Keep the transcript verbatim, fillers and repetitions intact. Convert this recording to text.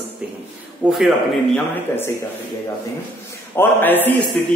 सकते हैं। वो फिर अपने नियम है कैसे क्या किए जाते हैं। और ऐसी स्थिति।